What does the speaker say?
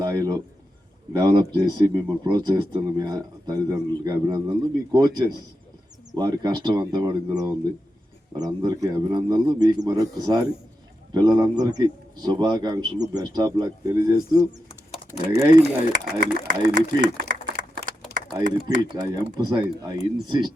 స్థాయిలో డెవలప్ చేసి మిమ్మల్ని ప్రోత్సహిస్తున్న మీ తల్లిదండ్రులకి అభినందనలు. మీ కోచెస్, వారి కష్టం అంతా కూడా ఇందులో ఉంది. వారందరికీ అభినందనలు. మీకు మరొకసారి పిల్లలందరికీ శుభాకాంక్షలు, best of luck తెలియజేస్తూ, again I repeat, I emphasize, I insist.